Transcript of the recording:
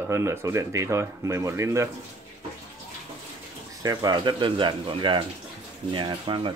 Hơn nửa số điện tí thôi, 11 lít nước. Xếp vào rất đơn giản gọn gàng. Nhà khoan là.